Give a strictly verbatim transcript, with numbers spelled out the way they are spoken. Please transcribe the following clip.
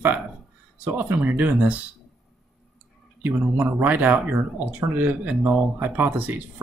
Five. So often when you're doing this, you would want to write out your alternative and null hypotheses.